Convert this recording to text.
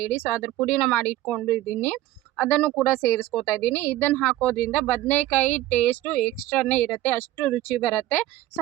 ಹೇಳಿ. ಸೊ ಅದ್ರ ಪುಡಿನ ಮಾಡಿ ಇಟ್ಕೊಂಡಿದ್ದೀನಿ, ಅದನ್ನು ಕೂಡ ಸೇರಿಸ್ಕೋತಾ ಇದ್ದೀನಿ. ಇದನ್ನು ಹಾಕೋದ್ರಿಂದ ಬದನೆಕಾಯಿ ಟೇಸ್ಟು ಎಕ್ಸ್ಟ್ರಾನೇ ಇರುತ್ತೆ, ಅಷ್ಟು ರುಚಿ ಬರುತ್ತೆ. ಸೊ.